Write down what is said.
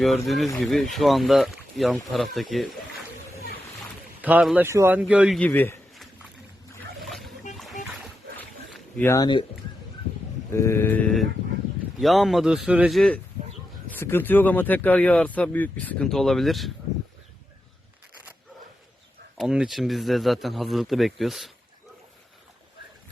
Gördüğünüz gibi şu anda yan taraftaki tarla şu an göl gibi. Yani yağmadığı sürece sıkıntı yok ama tekrar yağarsa büyük bir sıkıntı olabilir. Onun için biz de zaten hazırlıklı bekliyoruz.